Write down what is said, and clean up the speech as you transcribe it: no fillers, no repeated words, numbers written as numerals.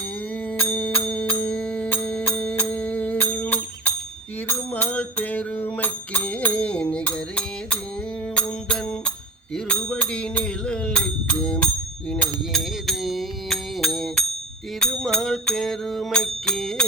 திருமால் பெருமைக்கு நிகரேது, உந்தன் திருவடி நிழலுக்கு இணையேது. திருமால் பெருமைக்கு.